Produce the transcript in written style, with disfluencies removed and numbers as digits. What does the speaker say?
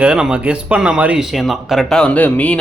நம்ம கெஸ் பண்ண மாதிரி விஷயந்தான். கரெக்டாக வந்து மீன்.